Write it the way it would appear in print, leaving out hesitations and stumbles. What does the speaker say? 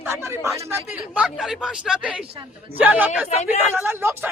तरी भाषणात येईल, मग तरी भाषणात येईल. ज्या लोक संविधानाला लोकशाही.